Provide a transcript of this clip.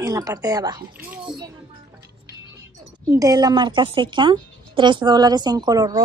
En la parte de abajo. De la marca Seca, 13 dólares en color rojo.